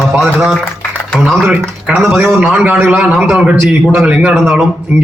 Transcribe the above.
பார்த்துட்டு தான் நாம் தமிழர் கடந்த பார்த்தீங்கன்னா ஒரு 4 ஆண்டுகளாக நாம் தமிழர் கட்சி கூட்டங்கள் எங்கே நடந்தாலும் இங்கே.